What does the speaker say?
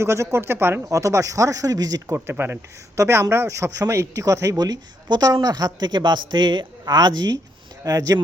যোগাযোগ করতে পারেন অথবা সরাসরি ভিজিট করতে পারেন। তবে আমরা সবসময় একটি কথাই বলি, প্রতারণার হাত থেকে বাঁচতে আজই যে।